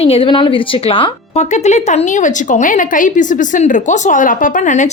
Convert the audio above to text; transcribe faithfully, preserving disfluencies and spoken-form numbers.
நீங்கள் எது வேணாலும் விரிச்சுக்கலாம். பக்கத்துலேயே தண்ணியும் வச்சுக்கோங்க. ஏன்னா கை பிசு பிசுன்னு இருக்கும். ஸோ அதில் அப்பப்போ நினைச்சு.